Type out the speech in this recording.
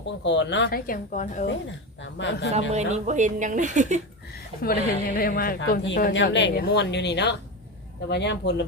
มังกรเนาะ ใช้แกงก่อนเออ นี่นะตามบ้านตาม สามมือนี้บ่เห็นหยังเลย บ่ได้เห็นหยังเลยมา สถานที่มันยามแรกนี่ม่วนอยู่นี่เนาะแต่ว่ายามฝน